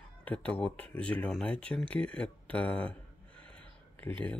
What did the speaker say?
Вот это вот зеленые оттенки, это лес.